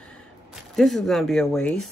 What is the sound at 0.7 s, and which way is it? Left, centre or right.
Speech, centre.